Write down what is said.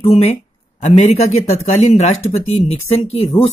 में अमेरिका के तत्कालीन राष्ट्रपति निक्सन की रूस।